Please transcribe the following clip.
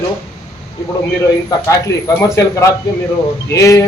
ఇప్పుడు మీరు ఇంత కాస్ట్లీ కమర్షియల్ క్రాప్కి మీరు ఏ